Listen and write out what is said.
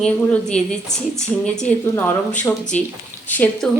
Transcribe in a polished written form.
ঝিঙেগুলো দিয়ে দিচ্ছি। ঝিঙে যেহেতু নরম সবজি, সেদ্ধ।